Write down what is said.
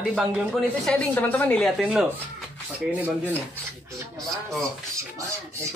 Tadi Bang Jun pun itu shading teman-teman, diliatin lo. Pakai ini Bang Jun ya. Tuh. Ini.